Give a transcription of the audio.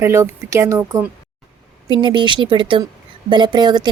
പ്രലോഭിപ്പിക്കാൻ നോക്കും. പിന്നെ ഭീഷണിപ്പെടുത്തും. ബലപ്രയോഗത്തിന്.